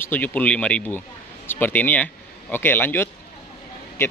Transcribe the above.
175.000. Seperti ini ya. Oke, lanjut.